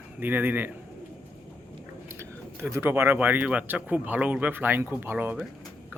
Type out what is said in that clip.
দিনে দিনে। তো এই দুটো পায়রা বাইরের বাচ্চা খুব ভালো উড়বে, ফ্লাইং খুব ভালো হবে।